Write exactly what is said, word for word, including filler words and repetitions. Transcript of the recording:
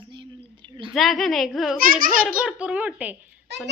जागा नाही घर, म्हणजे घर भरपूर मोठे. पण.